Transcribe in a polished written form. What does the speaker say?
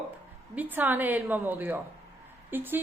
Bir tane elmam oluyor. 2.